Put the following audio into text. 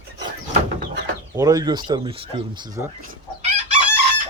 Orayı göstermek istiyorum size.